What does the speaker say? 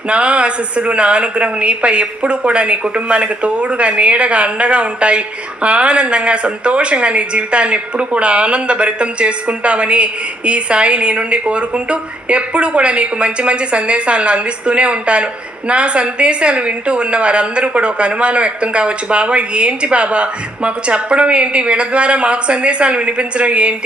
నా ఆశీస్సులు, నా అనుగ్రహం నీపై ఎప్పుడు కూడా నీ కుటుంబానికి తోడుగా, నీడగా, అండగా ఉంటాయి. ఆనందంగా, సంతోషంగా నీ జీవితాన్ని ఎప్పుడు కూడా ఆనందభరితం చేసుకుంటావని ఈ సాయి నీ నుండి కోరుకుంటూ ఎప్పుడు కూడా నీకు మంచి మంచి సందేశాలను అందిస్తూనే ఉంటాను. నా సందేశాలు వింటూ ఉన్న వారందరూ కూడా ఒక అనుమానం వ్యక్తం కావచ్చు, బాబా ఏంటి బాబా మాకు చెప్పడం ఏంటి, వీళ్ళ ద్వారా మాకు సందేశాలు వినిపించడం ఏంటి?